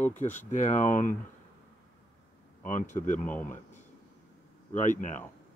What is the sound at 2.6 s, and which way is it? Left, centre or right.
Speech, left.